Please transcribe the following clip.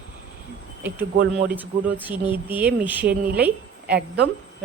একটু গোলমরিচ গুঁড়ো, চিনি দিয়ে মিশিয়ে নিলেই একদম।